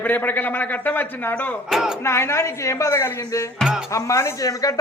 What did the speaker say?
రేపటికల్లా మన కట్టం వచ్చినాడు. నాయనా నీకు ఏం బాధ కలిగింది? అమ్మా నీకు ఏమి కట్టం?